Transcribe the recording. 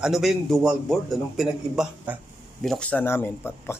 Ano ba yung dual board? Anong pinag-iba? Ha? Binuksan namin.